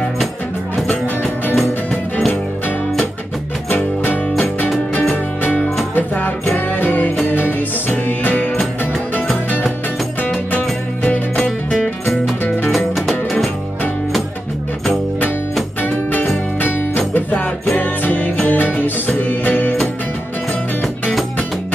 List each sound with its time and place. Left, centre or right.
1.5 s music: centre
3.6 s music: left
10.5 s music: left
11.3 s music: centre
12.6 s music: centre
15.8 s music: left